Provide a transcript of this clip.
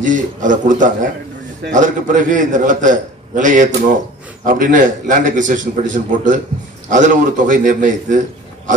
அதை கொடுத்தாங்க. அதற்கு பிறகு இந்த நிலத்தை விலை ஏற்றணும் அப்படின்னு land acquisition petition போட்டு அதில் ஒரு தொகை நிர்ணயித்து.